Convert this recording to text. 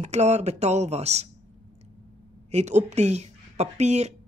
Klaar betaal was, het op die papier.